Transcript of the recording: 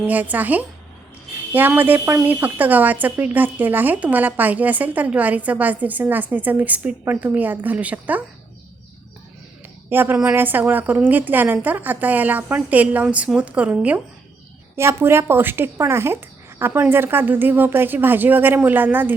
घ्यायचं आहे. यामध्ये पण मी फक्त गव्हाचं पीठ घातलेलं आहे. तुम्हाला पाहिजे असेल तर ज्वारीचं, बाजरीचं, नाचणीचं मिक्स पीठ पण तुम्ही यात घालू शकता. याप्रमाणे असा गोळा करून घेतल्यानंतर आता याला आपण तेल लावून स्मूथ करून घेऊ. या पुऱ्या पौष्टिक पण आहेत. आपण जर का दुधी भोपळ्याची भाजी वगैरे मुलांना दिली.